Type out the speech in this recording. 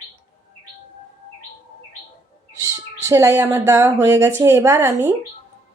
সেলাই আমার দেওয়া হয়ে গেছে। এবার আমি